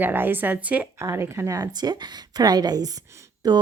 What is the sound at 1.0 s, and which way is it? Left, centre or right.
Speech, right.